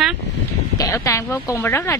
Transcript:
Ha. Kẹo tàn vô cùng và rất là.